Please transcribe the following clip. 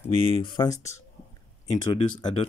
We first introduce a dot.